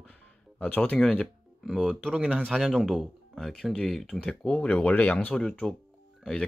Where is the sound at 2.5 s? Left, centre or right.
Centre.